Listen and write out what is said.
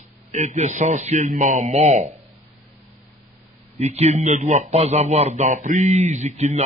est essentiellement mort et qu'il ne doit pas avoir d'emprise et qu'il